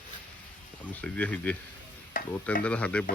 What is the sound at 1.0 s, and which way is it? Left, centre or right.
Speech, centre.